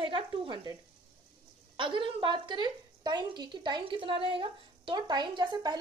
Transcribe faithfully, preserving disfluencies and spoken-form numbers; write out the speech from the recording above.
रहेगा two hundred. अगर हम बात करें टाइम की कि टाइम कितना रहेगा, तो टाइम जैसे पहले।